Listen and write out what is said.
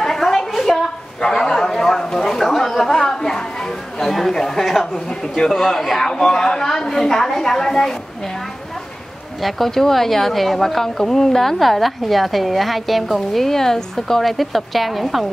Có lấy phiếu chưa? Rồi, rồi, Chưa, gạo con ơi. Gạo lấy gạo lên đây. Dạ. Dạ cô chú ơi, giờ thì bà con cũng đến rồi đó. Giờ thì hai chị em cùng với sư cô đây tiếp tục trao những phần.